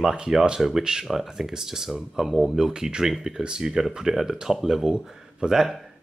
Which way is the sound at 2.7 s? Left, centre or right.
Centre.